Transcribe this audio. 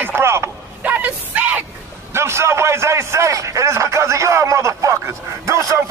Problem. That is sick. Them subways ain't safe, and it's because of y'all motherfuckers. Do something.